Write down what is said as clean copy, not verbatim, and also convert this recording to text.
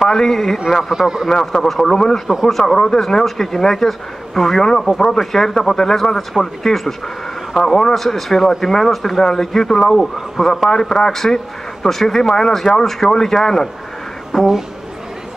Πάλι με αυτοαπασχολούμενους, φτωχούς αγρότες, νέους και γυναίκες που βιώνουν από πρώτο χέρι τα αποτελέσματα της πολιτικής τους. Αγώνας σφυριλατημένος στην αλληλεγγύη του λαού, που θα πάρει πράξη το σύνθημα ένας για όλους και όλοι για έναν, που